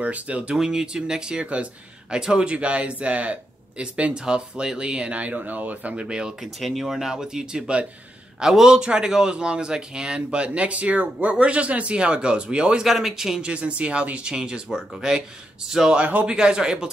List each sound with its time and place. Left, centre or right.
0.0 s a man's voice: right
0.6 s a man's voice: centre; by 5.9 s right
5.9 s a man's voice: centre
6.4 s a man's voice: centre; by 12.8 s right
12.8 s speech: centre
13.5 s a man's voice: right
16.0 s a man's voice: right
16.3 s speech: centre